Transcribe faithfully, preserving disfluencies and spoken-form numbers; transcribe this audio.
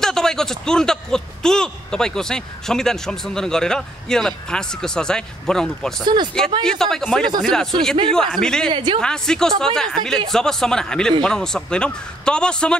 तपाईँको चाहिँ तुरन्त त्यो तपाईँको चाहिँ संविधान संशोधन गरेर यिनीहरूलाई फाँसीको सजाय बनाउनु पर्छ। यति तपाईँको मैले भनिरहेको छु, यति यो हामीले फाँसीको सजाय हामीले जबसम्म हामीले बनाउन सक्दैनौँ तबसम्म।